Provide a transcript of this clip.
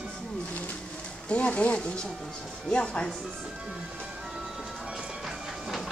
等一下，等一下，等一下，等一下，你要还试试。